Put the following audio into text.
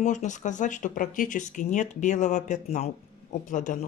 Можно сказать, что практически нет белого пятна у плодоносов.